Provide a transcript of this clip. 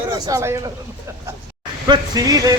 കൊച്ചിയിലെ.